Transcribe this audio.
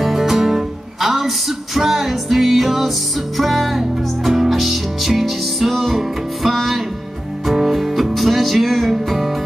I'm surprised that you're surprised. I should treat you so fine. The pleasure.